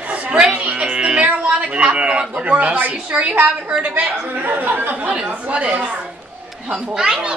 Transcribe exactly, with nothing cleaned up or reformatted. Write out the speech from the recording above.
Brady, it's the marijuana capital of the world. Are you sure you haven't heard of it? What is? What is? Humboldt.